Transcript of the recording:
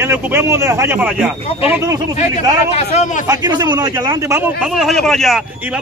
Le ocupemos de la raya para allá. Nosotros no somos civilizados. Aquí no hacemos nada aquí adelante. Vamos de la raya para allá y vamos.